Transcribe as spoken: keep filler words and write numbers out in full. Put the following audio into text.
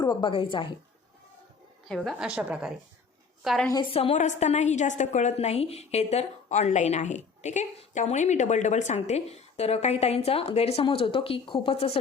बघायचं आहे. हे बघा, अशा प्रकारे, कारण हे समोर असतानाही जास्त कळत नाही, हे तर ऑनलाईन आहे. ठीक आहे, त्यामुळे मी डबल डबल सांगते. तर काही ताईंचा गैरसमज होतो की खूपच असं.